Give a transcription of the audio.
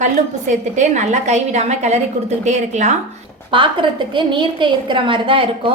கல்லுப்பு சேர்த்துட்டு நல்லா கைவிடாமல் கிளறி கொடுத்துக்கிட்டே இருக்கலாம். பார்க்குறதுக்கு நீர்க்க இருக்கிற மாதிரி தான் இருக்கும்.